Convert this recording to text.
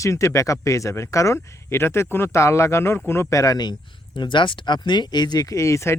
নিশ্চিন্তে ব্যাকআপ পেয়ে যাবেন, কারণ এটাতে কোনো তার লাগানোর কোনো প্যারা নেই। জাস্ট আপনি এই যে এই সাইড।